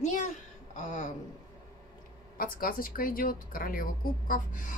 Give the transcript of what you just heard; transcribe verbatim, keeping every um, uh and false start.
Дне подсказочка идет, королева кубков.